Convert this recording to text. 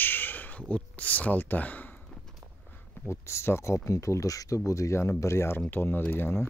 30 xalta, 30 ta qopni to'ldirishdi. Bu degani 1,5 tonna degani.